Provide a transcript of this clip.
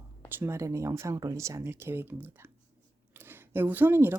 주말에는 영상을 올리지 않을 계획입니다. 네, 우선은 이렇게.